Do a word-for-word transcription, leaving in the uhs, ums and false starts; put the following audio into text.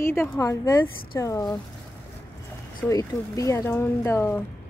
See the harvest, uh, so it would be around uh,